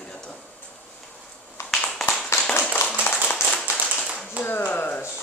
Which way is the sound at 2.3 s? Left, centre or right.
Left.